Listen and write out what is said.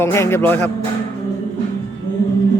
องแห้งเรียบร้อยครับ